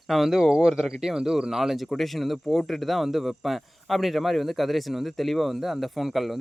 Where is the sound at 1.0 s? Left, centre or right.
Centre.